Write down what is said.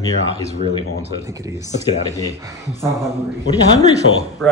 Mirror is really haunted. I think it is. Let's get out of here. I'm so hungry. What are you hungry for?